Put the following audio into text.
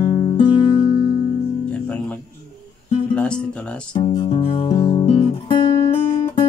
Diyan pa rin mag last, dito last.